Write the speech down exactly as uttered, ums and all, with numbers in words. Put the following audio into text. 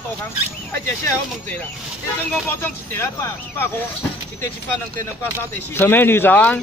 多空，爱食啥我问者啦。你真空包装一袋一百一百块，一袋一百，两袋两百，三袋四。陈美女早安。